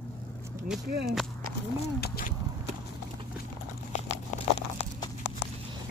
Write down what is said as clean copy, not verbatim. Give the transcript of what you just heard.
Okay. Come on.